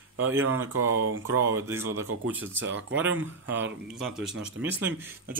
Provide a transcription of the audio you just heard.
Ili one kao krovove da izgleda kao kućica akvarijum, znate već na što mislim. Znači,